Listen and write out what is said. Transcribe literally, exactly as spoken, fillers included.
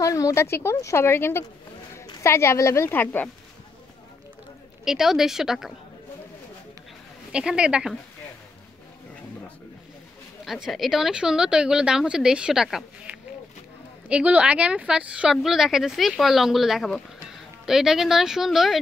হন, মোটা চিকন সবারই কিন্তু সাইজ অ্যাভেলেবেল থাকবে। এটাও দেড়শো টাকা। এখান থেকে দেখান। সুন্দর আছে। আচ্ছা, এটা অনেক সুন্দর। তো এগুলোর দাম হচ্ছে দেড়শো টাকা। এগুলো আগে আমি ফার্স্ট শর্টগুলো দেখাইতেছি, পর লংগুলো দেখাবো। তো এটা কিন্তু অনেক সুন্দর।